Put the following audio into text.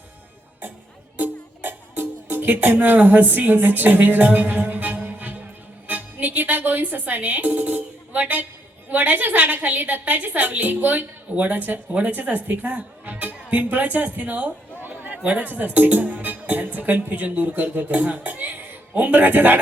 कितना हसीन चेहरा. निकिता गोविंद ससाने. वडाच्या झाडाखाली दत्ताची सावली गोविंद. वडाच्याच असते का? पिंपळाच्या असते ना हो? वडाच्याच असते का? यांचं कन्फ्युजन दूर करत होतो. हा, उंबराच्या झाडा.